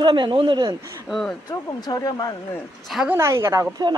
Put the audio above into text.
그러면 오늘은 조금 저렴한 작은 아이라고 표현.